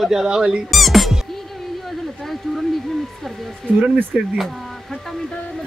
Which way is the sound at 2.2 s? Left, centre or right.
Centre.